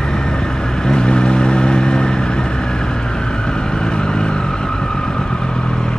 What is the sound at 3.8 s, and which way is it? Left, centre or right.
Vehicle, centre.